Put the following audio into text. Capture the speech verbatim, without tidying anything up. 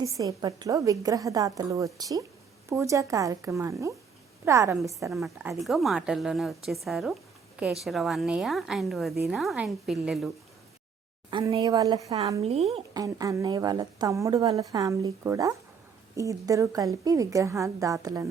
సేపట్లో విగ్రహదాతలు వచ్చి పూజా కార్యక్రమాన్ని ప్రారంభిస్తారన్నమాట. అదిగో మాటల్లోనే వచ్చేసారు కేశవరావు అన్నయ్య అండ్ వదిన అండ్ పిల్లలు. అన్నయ్య వాళ్ళ ఫ్యామిలీ అండ్ అన్నయ్య వాళ్ళ తమ్ముడు వాళ్ళ ఫ్యామిలీ కూడా, ఈ ఇద్దరు కలిపి విగ్రహదాతలు.